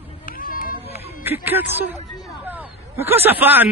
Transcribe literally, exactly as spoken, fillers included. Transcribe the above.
Che cazzo? Ma cosa fanno?